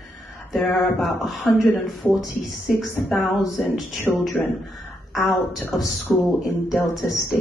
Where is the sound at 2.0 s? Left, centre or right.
Left.